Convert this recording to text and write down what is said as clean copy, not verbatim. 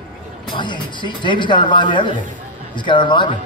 Oh, yeah, see, David's got to remind me of everything. He's got to remind me.